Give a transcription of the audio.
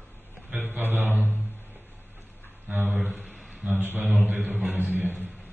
Predkladám návrh na členov tejto komisie.